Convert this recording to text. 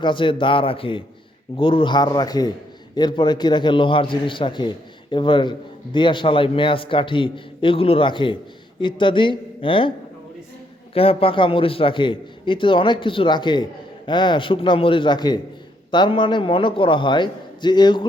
কাছে দা রাখে, গরুর হাড় রাখে, এরপরে কী রাখে, লোহার জিনিস রাখে, এরপরে দিয়াশালাই, ম্যাচ, কাঠি এগুলো রাখে ইত্যাদি। হ্যাঁ, পাকা মরিচ রাখে ইত্যাদি অনেক কিছু রাখে, হ্যাঁ, শুকনা মরিচ রাখে। তার মানে মনে করা হয় যে এগুলো।